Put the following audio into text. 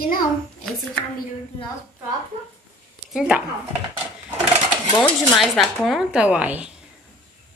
Não, esse aqui é o milho do nosso próprio quintal. Bom demais da conta, uai.